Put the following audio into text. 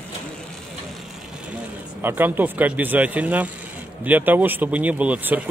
Окантовка обязательно, для того, чтобы не было